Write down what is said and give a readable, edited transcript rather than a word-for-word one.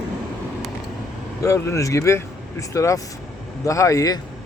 Gördüğünüz gibi üst taraf daha iyi.